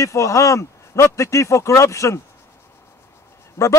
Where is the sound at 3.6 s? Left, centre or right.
Left.